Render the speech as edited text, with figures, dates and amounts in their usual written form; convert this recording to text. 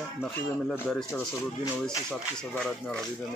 नकीब मिल्लत barrister Asaduddin Owaisi साहब की सदारत में और हबीब।